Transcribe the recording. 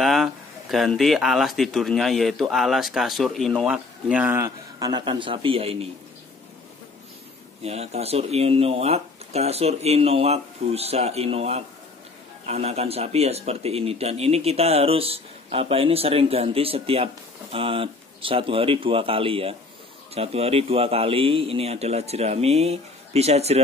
Ganti alas tidurnya, yaitu alas kasur inoaknya anakan sapi ya ini. Ya, kasur inoak, busa inoak anakan sapi ya seperti ini. Dan ini kita harus sering ganti setiap satu hari dua kali ya. Satu hari dua kali. Ini adalah jerami, bisa jerami.